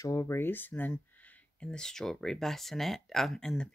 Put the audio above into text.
Strawberries, and then in the strawberry bassinet, in the